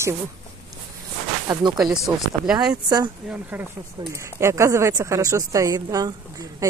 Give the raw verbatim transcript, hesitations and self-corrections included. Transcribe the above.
Всего. Одно колесо вставляется. И он хорошо стоит. И оказывается, хорошо стоит, да. А